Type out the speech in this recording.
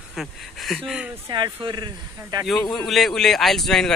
So sad for that. यो उसले आइल्स join.